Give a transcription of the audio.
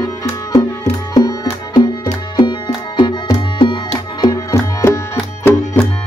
(no speech)